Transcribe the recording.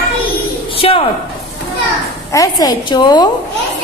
Short. SHO.